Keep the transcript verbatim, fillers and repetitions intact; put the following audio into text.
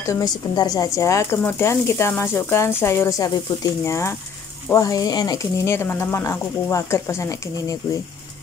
Tumis sebentar saja, kemudian kita masukkan sayur sawi putihnya. Wah, ini enak gini nih, teman-teman, aku kaget pas enak gini nih gue.